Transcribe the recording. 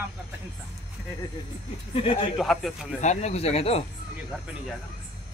একটু হাতে घर में घुसेगा तो ये घर पे नहीं जाएगा।